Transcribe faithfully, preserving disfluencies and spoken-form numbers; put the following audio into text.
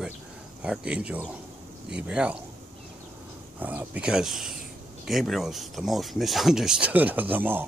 Archangel Gabriel, uh, because Gabriel is the most misunderstood of them all.